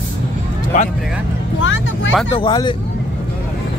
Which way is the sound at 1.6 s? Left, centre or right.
Left.